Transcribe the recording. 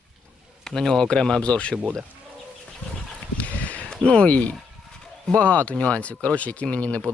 На нього окремий обзор ще буде. Ну і багато нюансів, коротше, які мені не подобаються.